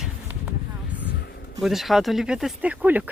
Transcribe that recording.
Будеш хату ліпити з тих кульок.